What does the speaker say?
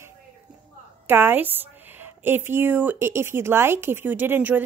Guys, if you'd like, if you did enjoy